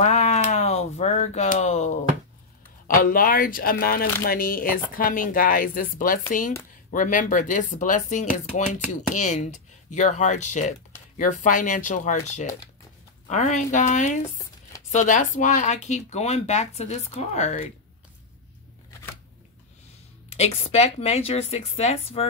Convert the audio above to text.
Wow, Virgo. A large amount of money is coming, guys. This blessing, remember, this blessing is going to end your hardship, your financial hardship. All right, guys. So that's why I keep going back to this card. Expect major success, Virgo.